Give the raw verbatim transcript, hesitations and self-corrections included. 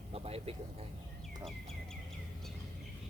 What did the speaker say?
Bapak Epik kayaknya. ครับ